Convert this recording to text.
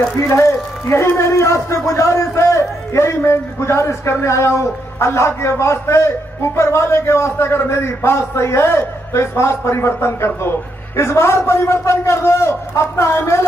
Appeal है, यही मेरी आपसे गुजारिश है, यही मैं गुजारिश करने आया हूँ। अल्लाह के वास्ते, ऊपर वाले के वास्ते, अगर मेरी बात सही है तो इस बार परिवर्तन कर दो, इस बार परिवर्तन कर दो। अपना एमएलए।